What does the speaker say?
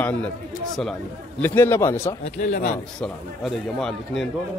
على النبي، الصلاة على النبي. الاثنين لباني صح؟ الاثنين لباني. الصلاة على النبي. هذا يا جماعة الاثنين دول.